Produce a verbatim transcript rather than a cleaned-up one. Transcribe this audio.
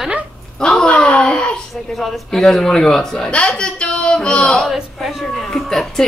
Oh my gosh. She's like, there's all this pressure. He doesn't want to go outside. That's adorable. There's all this pressure now. Get that.